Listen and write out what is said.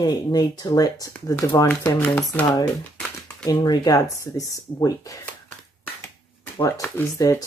Need to let the Divine Feminines know in regards to this week? What is there